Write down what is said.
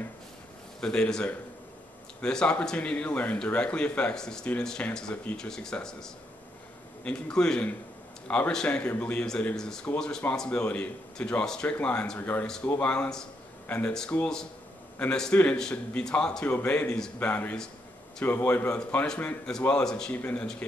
That they deserve. This opportunity to learn directly affects the students' chances of future successes. In conclusion, Albert Shanker believes that it is the school's responsibility to draw strict lines regarding school violence and that students should be taught to obey these boundaries to avoid both punishment as well as a cheapened education.